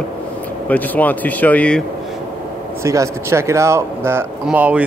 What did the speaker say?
But I just wanted to show you so you guys could check it out, that I'm always